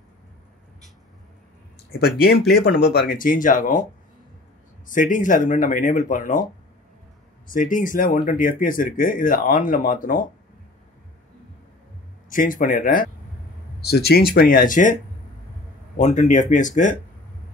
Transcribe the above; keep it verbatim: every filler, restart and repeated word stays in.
இப்போ game play பண்ணும்போது பாருங்கள் சேஞ்ச் ஆகும். செட்டிங்ஸில் அதுக்கு முன்னாடி நம்ம எனேபிள் பண்ணணும். செட்டிங்ஸில் one twenty FPS இருக்குது, இதில் ஆனில் மாற்றணும். சேஞ்ச் பண்ணிடுறேன். ஸோ சேஞ்ச் பண்ணியாச்சு ஒன் டுவெண்ட்டி எஃபிஎஸ்க்கு.